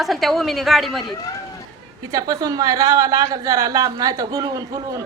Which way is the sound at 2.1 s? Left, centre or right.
Right.